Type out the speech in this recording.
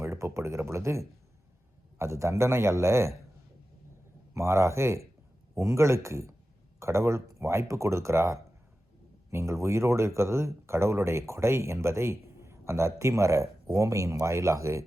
எழுப்பப்படுகிற பொழுது அது தண்டனை அல்ல, மாறாக உங்களுக்கு கடவுள் வாய்ப்பு கொடுக்கிறார். நீங்கள் உயிரோடு இருக்கிறது கடவுளுடைய கொடை என்பதை அந்த அத்திமர உவமையின் வாயிலாக.